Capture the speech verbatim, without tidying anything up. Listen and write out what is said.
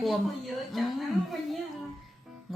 บวม คนเยอะจังนะวันเนี้ย